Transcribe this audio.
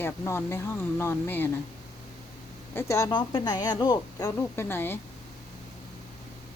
อบนอนในห้องนอนแม่นะ เอ๊ะจะเอาน้องไปไหนอะลูกจะเอาลูกไปไหน?